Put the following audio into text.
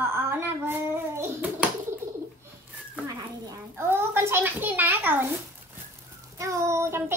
អូណាវើយមកដាក់នេះអូកូនឆៃម៉ាក់គ្នាដែរកូនអូចាំ។